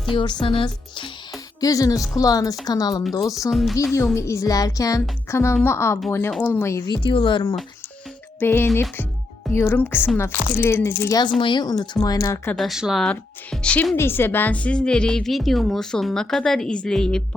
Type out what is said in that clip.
İstiyorsanız gözünüz kulağınız kanalımda olsun. Videomu izlerken kanalıma abone olmayı, videolarımı beğenip yorum kısmına fikirlerinizi yazmayı unutmayın arkadaşlar. Şimdi ise ben sizleri videomu sonuna kadar izleyip